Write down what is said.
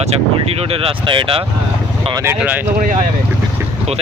আচ্ছা, কুলটি রোডের রাস্তা এটা। আমাদের সুন্দরবনে যাওয়া যাবে। কোথায়?